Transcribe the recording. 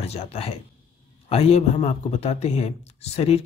जाता है। आइए अब हम आपको बताते हैं शरीर।